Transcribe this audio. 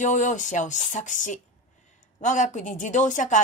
乗用車を試作し、我が国自動車界。